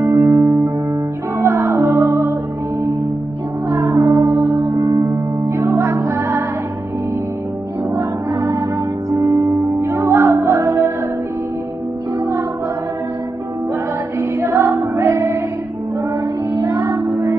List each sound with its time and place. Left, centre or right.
0.1 s music: right
1.4 s music: right
3.7 s music: right
7.9 s music: right
9.2 s music: right
9.7 s music: right
12.2 s music: right
14.4 s music: right
16.5 s music: right